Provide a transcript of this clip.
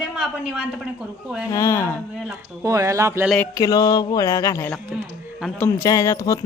मग आपण निवांतपणे करू, पोळ्याला वेळ लागतो. पोळ्याला आपल्याला 1 किलो पोळ्या घालायला लागतात आणि तुमच्या ह्याच्यात होत.